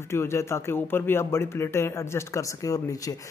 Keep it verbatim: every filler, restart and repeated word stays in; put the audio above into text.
हो जाए, ताकि ऊपर भी आप बड़ी प्लेटें एडजस्ट कर सकें और नीचे।